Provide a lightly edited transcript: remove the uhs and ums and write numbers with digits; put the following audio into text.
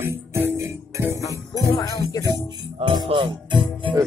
Mampu mak mungkin. Oh.